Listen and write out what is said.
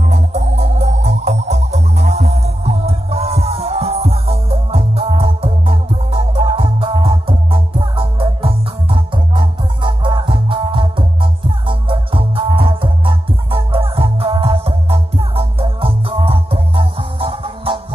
(no speech)